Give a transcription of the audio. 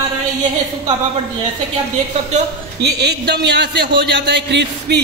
रहा है। ये है सूखा पापड़, जैसे कि आप देख सकते हो ये एकदम यहाँ से हो जाता है क्रिस्पी।